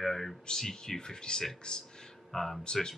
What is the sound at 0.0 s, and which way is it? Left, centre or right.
Speech, centre.